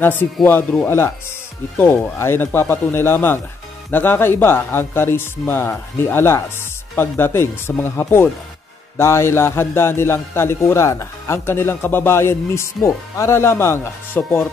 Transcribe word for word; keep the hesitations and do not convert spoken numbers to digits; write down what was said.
Na si Quadro Alas. Ito ay nagpapatunay lamang nakakaiba ang karisma ni Alas pagdating sa mga Hapon dahil handa nilang talikuran ang kanilang kababayan mismo para lamang suportahan.